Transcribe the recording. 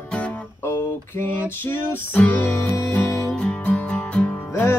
Oh, can't you see that